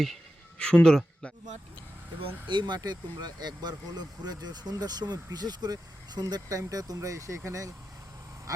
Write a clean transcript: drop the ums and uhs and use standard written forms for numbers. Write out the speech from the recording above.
সুন্দর মাঠ এবং এই মাঠে তোমরা একবার হলেও ঘুরে যাও সন্ধ্যার সময়, বিশেষ করে সন্ধ্যার টাইমটা তোমরা এসে এখানে।